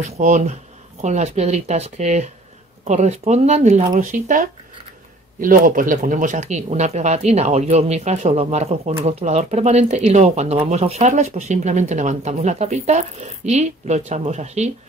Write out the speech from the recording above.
Con las piedritas que correspondan en la bolsita. Y luego pues le ponemos aquí una pegatina, o yo en mi caso lo marco con un rotulador permanente, y luego cuando vamos a usarlas pues simplemente levantamos la tapita y lo echamos así.